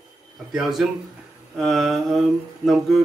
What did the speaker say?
അത്യാവശ്യം നമുക്ക്.